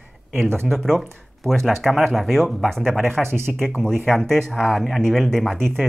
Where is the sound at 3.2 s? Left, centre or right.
Right.